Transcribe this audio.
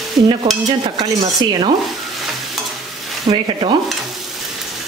இன்னும் கொஞ்சம் தக்காளி மசியணும், வேகட்டும்.